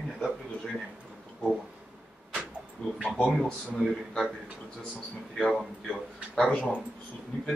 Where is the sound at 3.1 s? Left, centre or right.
Centre.